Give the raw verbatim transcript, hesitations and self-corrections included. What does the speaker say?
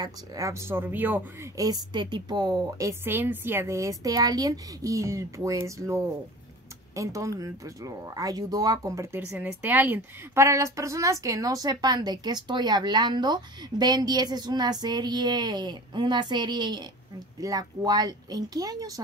Absorbió este tipo esencia de este alien y pues lo entonces pues lo ayudó a convertirse en este alien. Para las personas que no sepan de qué estoy hablando, Ben diez es una serie, una serie la cual, ¿en qué año?